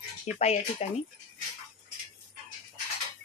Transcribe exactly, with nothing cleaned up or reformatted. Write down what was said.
हे पहा या ठिकाणी.